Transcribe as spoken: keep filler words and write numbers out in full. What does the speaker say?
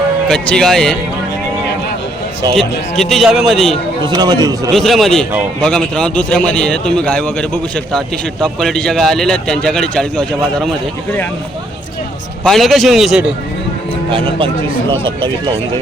कच्ची गाय आहे. कि- किती जावेमध्ये? दुसऱ्यामध्ये, दुसऱ्या. दुसऱ्यामध्ये. हो. बघा मित्रांनो, दुसऱ्यामध्ये आहे. तुम्ही गाय वगैरे बघू शकता. अतिशय टॉप क्वालिटीच्या गाय आलेल्या आहेत त्यांच्याकडे चाळीसगावच्या बाजारामध्ये. फायनल कशी होऊन सेट? फायनल पंचवीसला, सत्तावीसला होऊन जाईल.